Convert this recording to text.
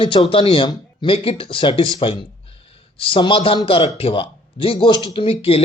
आणि चौथा नियम, make it satisfying. समाधानकारक ठेवा. जी गोष्ट तुम्ही केल्या.